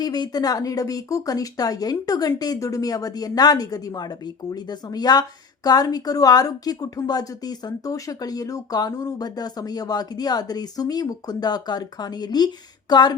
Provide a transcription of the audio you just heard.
ವೇತನ ನೀಡಬೇಕು. ಕನಿಷ್ಠ 8 ಗಂಟೆ ದುಡಿಮೆ ಅವಧಿಯನ್ನ ನಿಗದಿ ಮಾಡಬೇಕು. ಉಳಿದ ಸಮಯ ಕಾರ್ಮಿಕರು ಆರೋಗ್ಯ, ಕುಟುಂಬ ಜೊತೆ ಸಂತೋಷ ಕಳೆಯಲು ಕಾನೂನುಬದ್ಧ ಸಮಯವಾಗಿದೆ. ಆದರೆ ಸುಮಿ ಮುಕುಂದ ಕಾರ್ಖಾನೆಯಲ್ಲಿ.